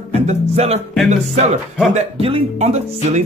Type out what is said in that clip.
And the zeller and the seller. And that gilly on the silly.